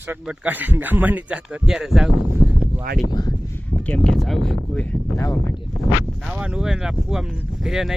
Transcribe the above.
Shirt but કાઢીને ગામમાં નહીં જાતો, અત્યારે જાઉં વાડીમાં, કેમ કે જાવું છે કુએ નાવા માટે. નાવાનું હોય ને કુવામાં ઘરે.